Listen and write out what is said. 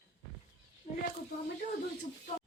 দেখো টমেটো দুই।